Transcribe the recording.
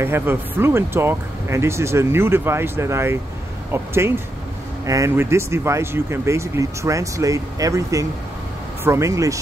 I have a Fluentalk, and this is a new device that I obtained. And with this device, you can basically translate everything from English.